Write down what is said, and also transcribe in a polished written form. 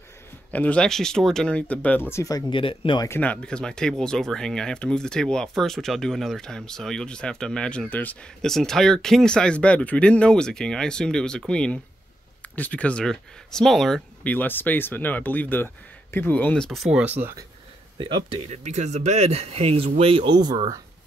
And there's actually storage underneath the bed. Let's see if I can get it. No, I cannot because my table is overhanging. I have to move the table out first, which I'll do another time. So you'll just have to imagine that there's this entire king-size bed, which we didn't know was a king. I assumed it was a queen just because they're smaller, be less space. But no, I believe the people who owned this before us, look, they updated because the bed hangs way over.